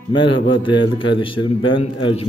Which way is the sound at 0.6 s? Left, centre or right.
Centre.